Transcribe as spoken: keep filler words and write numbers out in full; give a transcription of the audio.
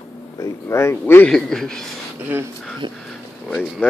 Late night Wiggers. Late night.